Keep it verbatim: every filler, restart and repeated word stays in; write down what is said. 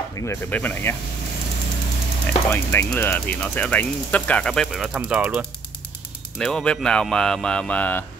Đánh lửa từ bếp bên này nhé. Đấy, đánh lửa thì nó sẽ đánh tất cả các bếp để nó thăm dò luôn. Nếu mà bếp nào mà mà mà.